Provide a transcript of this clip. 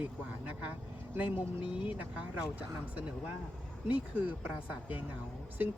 ดีกว่านะคะ ในมุมนี้นะคะเราจะนำเสนอว่านี่คือปราสาทยายเหงา ซึ่ง